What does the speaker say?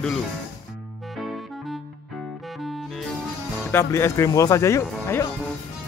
Dulu. Ini kita beli es krim wall saja yuk. Ayo.